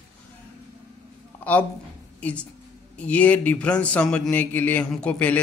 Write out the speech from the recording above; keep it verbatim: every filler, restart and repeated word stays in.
अब इस ये डिफरेंस समझने के लिए हमको पहले।